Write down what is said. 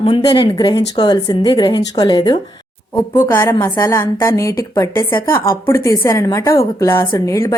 ముందే నేను గ్రహించుకోవాల్సింది గ్రహించుకోలేదు. ఉప్పు కారం మసాలా అంతా నీటికి పట్టేశాక అప్పుడు తీసానమాట. ఒక గ్లాసు నీళ్లు.